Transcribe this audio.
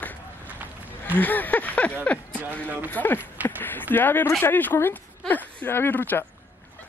የአቤል ሩጫ ይሽ comment የአቤል ሩጫ።